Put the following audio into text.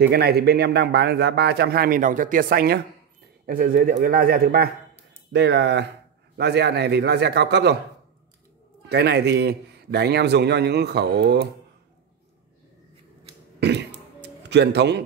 Thì cái này thì bên em đang bán giá 320.000 đồng cho tia xanh nhá. Em sẽ giới thiệu cái laser thứ ba. Đây là laser này thì laser cao cấp rồi. Cái này thì để anh em dùng cho những khẩu truyền thống.